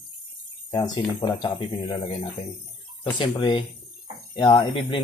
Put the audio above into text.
Kaya ang siling pula at saka pipino ilalagay natin. So siyempre, i-blend.